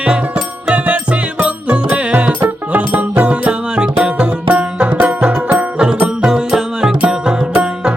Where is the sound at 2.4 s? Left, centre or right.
Right.